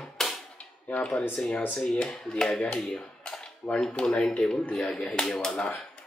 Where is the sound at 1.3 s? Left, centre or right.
Left.